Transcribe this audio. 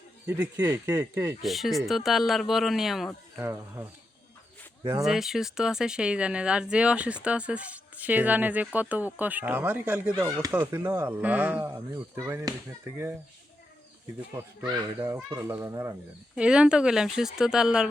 এটা কে কে কে কে কে? সুস্থতা আল্লাহর বড় নিয়ামত। হ্যাঁ হ্যাঁ, দেখো না। যে সুস্থ আছে সেই জানে, আর যে অসুস্থ আছে সে জানে যে কত কষ্ট। আমারই কালকে যে অবস্থা ছিল, আল্লাহ, আমি উঠতে পারিনি বিছানার থেকে, কি যে কষ্ট, এটা উপরে জানে আর আমি জানি। এই জন্য তো বললাম সুস্থতা আল্লাহর।